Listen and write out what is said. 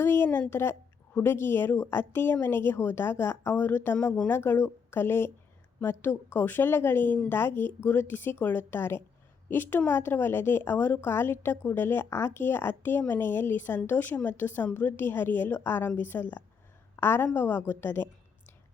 ಮದುವೆಯ ನಂತರ ಹುಡುಗಿಯರು ಅತ್ತೆಯ ಮನೆಗೆ ಹೋದಾಗ ಅವರು ತಮ್ಮ ಗುಣಗಳು, ಕಲೆ ಮತ್ತು ಕೌಶಲ್ಯಗಳಿಂದಾಗಿ ಗುರುತಿಸಿಕೊಳ್ಳುತ್ತಾರೆ. ಇಷ್ಟು ಮಾತ್ರವಲ್ಲದೆ ಅವರು ಕಾಲಿಟ್ಟ ಕೂಡಲೇ ಆಕೆಯ ಅತ್ತೆಯ ಮನೆಯಲ್ಲಿ ಸಂತೋಷ ಮತ್ತು ಸಮೃದ್ಧಿ ಹರಿಯಲು ಆರಂಭವಾಗುತ್ತದೆ.